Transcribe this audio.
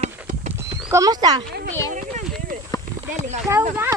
¿Cómo está? Bien. Está ahogado.